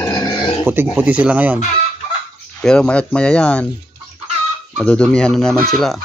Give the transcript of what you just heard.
Puting-puti sila ngayon. Pero mayat maya yan, madudumihan na naman sila.